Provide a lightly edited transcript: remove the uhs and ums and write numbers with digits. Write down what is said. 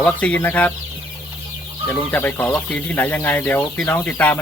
วัคซีนนะครับ เดี๋ยวลุงจะไปขอวัคซีนที่ไหนยังไงเดี๋ยวพี่น้องติดตาม